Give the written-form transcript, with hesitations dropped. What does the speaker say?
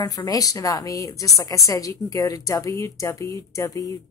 Information about me, just like I said, you can go to www.